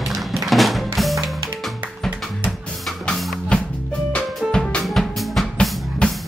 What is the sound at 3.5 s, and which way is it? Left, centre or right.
Music, centre.